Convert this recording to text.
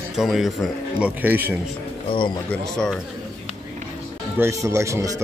So many different locations. Oh my goodness, sorry. Great selection of stuff.